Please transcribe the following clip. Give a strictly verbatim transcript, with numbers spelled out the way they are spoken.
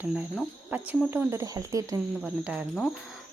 ഉണ്ടായിരുന്നു. പച്ചമുട്ട കൊണ്ടൊരു healthy drink എന്ന് പറഞ്ഞിട്ടായിരുന്നു.